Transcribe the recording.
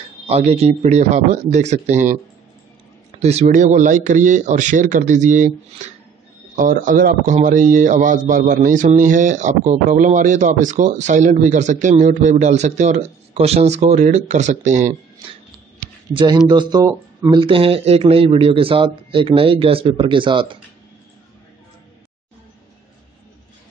आगे की PDF आप देख सकते हैं। तो इस वीडियो को लाइक करिए और शेयर कर दीजिए। और अगर आपको हमारी ये आवाज़ बार बार नहीं सुननी है, आपको प्रॉब्लम आ रही है, तो आप इसको साइलेंट भी कर सकते हैं, म्यूट पे भी डाल सकते हैं और क्वेश्चंस को रीड कर सकते हैं। जय हिंद दोस्तों, मिलते हैं एक नई वीडियो के साथ, एक नए गैस पेपर के साथ।